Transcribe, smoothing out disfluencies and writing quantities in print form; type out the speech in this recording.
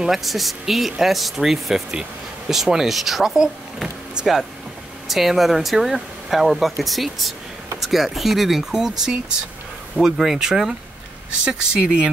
Lexus ES350. This one is truffle. It's got tan leather interior, power bucket seats. It's got heated and cooled seats, wood grain trim, 6 CD.